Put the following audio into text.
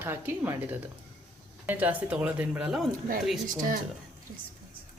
ಹಾಕಿ ಮಾಡಿರೋದು. ಜಾಸ್ತಿ ತೊಗೊಳೋದೇನು ಬಿಡಲ್ಲ, ಒಂದು 3 ಸ್ಪೂನ್ಸ್. 3 ಸ್ಪೂನ್ಸ್.